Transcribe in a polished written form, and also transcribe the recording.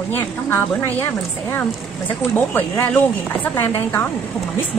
Nha. Bữa nay á, mình sẽ khui 4 vị ra luôn. Hiện tại shop Lam đang có những cái thùng mà mix.